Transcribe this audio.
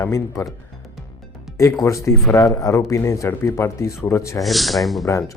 જામીન પર એક વર્ષથી ફરાર આરોપીને ઝડપી પાડતી સુરત શહેર ક્રાઇમ બ્રાન્ચ.